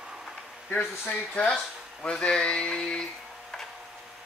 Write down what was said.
Here's the same test with a